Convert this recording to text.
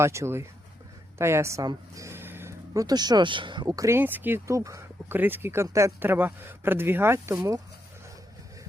Бачили. Та я сам. Ну то що ж, український YouTube, український контент треба продвігати, тому.